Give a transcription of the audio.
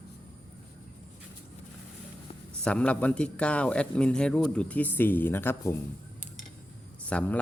สำหรับวันที่ 9 แอดมินให้รูดอยู่ที่ 4 นะครับผม สำหรับ